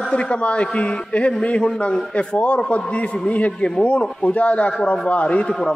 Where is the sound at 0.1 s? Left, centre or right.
Left.